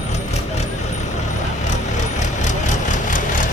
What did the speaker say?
(no speech)